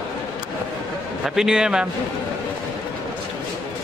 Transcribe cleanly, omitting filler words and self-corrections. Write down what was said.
Happy New Year, ma'am.